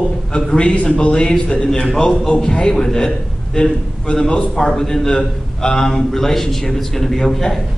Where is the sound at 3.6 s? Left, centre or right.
Left.